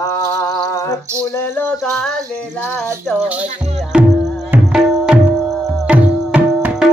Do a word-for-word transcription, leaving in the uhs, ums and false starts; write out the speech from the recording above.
କୁଲେ ଲଗା ଲେଲା ଚଲିଆ।